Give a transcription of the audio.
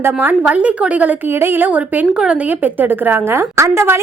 அந்த மான் வள்ளி கொடிகளுக்கு இடையில ஒரு பெண் குழந்தைய பெத்தெடுக்கிறாங்க. அந்த